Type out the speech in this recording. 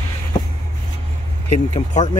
Hidden compartment.